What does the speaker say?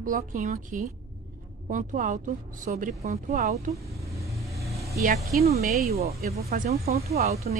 Bloquinho aqui, ponto alto sobre ponto alto. E aqui no meio, ó, eu vou fazer um ponto alto.